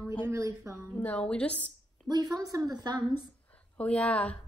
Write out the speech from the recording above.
We didn't really foam. No, we just... Well, you foamed some of the thumbs. Oh yeah.